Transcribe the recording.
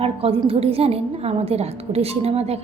আর কদিন ধরে জানেন আমাদের রাত করে সিনেমা দেখা।